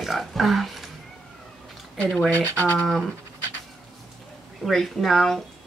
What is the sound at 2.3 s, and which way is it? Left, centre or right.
Speech, left.